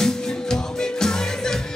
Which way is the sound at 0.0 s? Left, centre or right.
Centre.